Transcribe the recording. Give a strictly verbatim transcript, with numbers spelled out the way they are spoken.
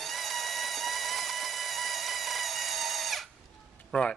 Right.